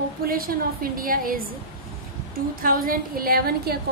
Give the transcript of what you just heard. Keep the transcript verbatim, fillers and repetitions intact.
Population of India is two thousand eleven के।